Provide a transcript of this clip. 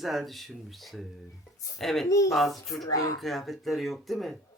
Güzel düşünmüşsün. Evet, bazı çocukların kıyafetleri yok, değil mi?